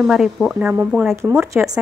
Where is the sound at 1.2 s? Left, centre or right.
Right.